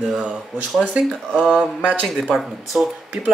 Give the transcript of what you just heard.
The what you call this thing? Matching department. So people